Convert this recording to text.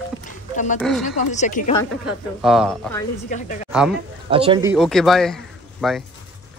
तब मत पूछना कौन से चक्की का आटा खाते हो। हाँ। पार्ले जी का आटा। हम अच्छा aunty, okay bye bye.